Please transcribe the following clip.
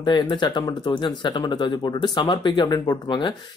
என்ன சட்டமன்ற தொகுதி அந்த சட்டமன்ற தொகுதி போட்டுட்டு சமர்ப்பிக்க அப்படின்னு போட்டுருப்பாங்க.